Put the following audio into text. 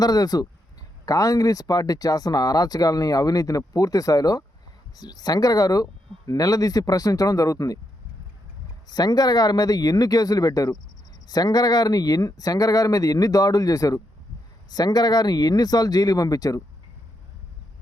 అందరూ తెలుసు. కాంగ్రెస్ పార్టీ చేస్తున్న అరాచకాలని, అవినీతిని పూర్తి స్థాయిలో శంకర్ గారు నిలదీసి ప్రశ్నించడం జరుగుతుంది. శంకర్ గారి మీద ఎన్ని కేసులు పెట్టారు, శంకర్ గారి మీద ఎన్ని దాడులు చేశారు, శంకర్ గారిని ఎన్నిసార్లు జైలుకి పంపించారు.